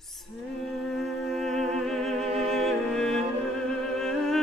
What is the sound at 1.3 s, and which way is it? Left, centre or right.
Music, centre.